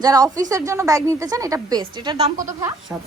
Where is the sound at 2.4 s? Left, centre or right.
Centre.